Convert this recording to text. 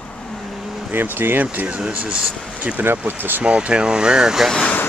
Empty, empty. So this is keeping up with the small town America.